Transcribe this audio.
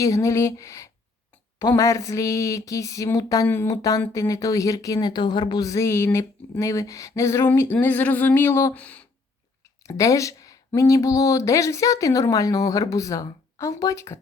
Гнилі, померзлі якісь мутанти, не то огірки, не то гарбузи, і не зрозуміло, де ж мені було, де ж взяти нормального гарбуза. А в батька.